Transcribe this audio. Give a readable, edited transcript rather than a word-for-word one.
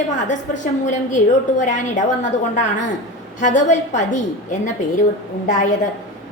പാദസ്പർശം മൂലം കീഴോട്ട് വരാൻ ഇടവന്നതുകൊണ്ടാണ് ഭഗവത്പതി എന്ന പേര് ഉണ്ടായത്.